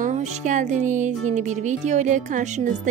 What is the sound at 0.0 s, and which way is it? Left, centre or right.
Speech, right.